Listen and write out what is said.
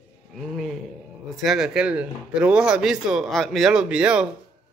O sea que aquel... Pero vos has visto, mira los videos.